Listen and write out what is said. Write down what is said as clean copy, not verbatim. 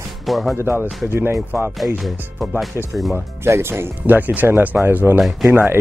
For $100, could you name 5 Asians for Black History Month? Jackie Chan. Jackie Chan, that's not his real name. He's not.